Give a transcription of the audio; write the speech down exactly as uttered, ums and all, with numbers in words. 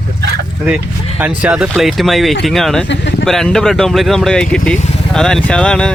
അതെ, അൻഷാദ് പ്ലേറ്റുമായി വെയിറ്റിംഗ് ആണ്. ഇപ്പൊ രണ്ട് ബ്രെഡ് ഓംപ്ലേറ്റ് നമ്മുടെ കൈ കിട്ടി. അത് അൻഷാദാണ്.